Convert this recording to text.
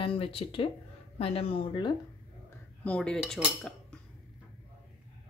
വെച്ചിട്ട് അതിന്റെ മുകളിൽ മൂടി വെച്ച് കൊടുക്കാം.